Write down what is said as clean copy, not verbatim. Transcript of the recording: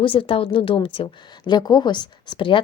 Друзів та однодумців, для когось сприятливий.